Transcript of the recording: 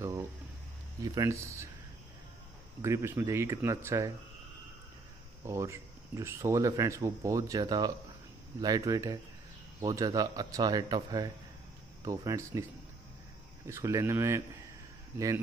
तो ये friends grip इसमें देखिए कितना अच्छा है, और जो सोल है फ्रेंड्स वो बहुत ज़्यादा लाइट वेट है, बहुत ज़्यादा अच्छा है, टफ है। तो फ्रेंड्स इसको लेने में।